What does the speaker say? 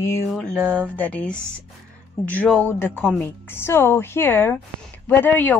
You love, that is draw the comic. So here, whether you're